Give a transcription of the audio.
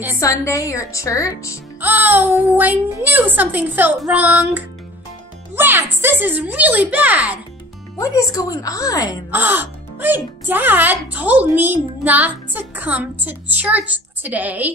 It's Sunday, you're at church? Oh, I knew something felt wrong. Rats, this is really bad. What is going on? Oh, my dad told me not to come to church today.